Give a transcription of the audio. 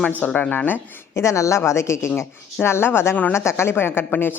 சொல்கிறேன் நான். இதை நல்லா வதக்கிக்கிங்க. இது நல்லா வதங்கணுன்னா தக்காளி பழம் கட் பண்ணி.